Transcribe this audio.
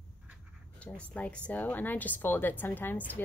Just like so. And I just fold it sometimes to be